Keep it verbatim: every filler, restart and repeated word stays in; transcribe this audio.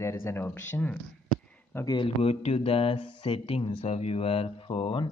There is an option. Okay, you'll go to the settings of your phone.